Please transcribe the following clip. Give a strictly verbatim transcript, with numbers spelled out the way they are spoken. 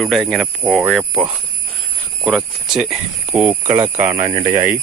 ഇവിടെ ഇങ്ങനെ പോയപ്പോൾ കുറച്ച് പൂക്കളെ കാണാനിടയായി.